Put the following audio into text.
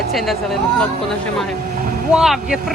Цей на зелену кнопку нажимаю. Вау, є.